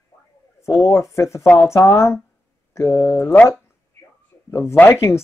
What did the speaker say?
4, fifth and final time. Good luck. The Vikings.